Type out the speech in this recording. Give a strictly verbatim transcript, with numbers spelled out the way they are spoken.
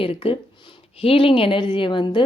இருக்குது. ஹீலிங் எனர்ஜியை வந்து.